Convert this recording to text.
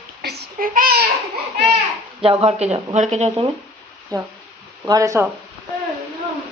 যাও ঘরকে যাও, ঘরকে যাও, তুমি যাও ঘরে সব।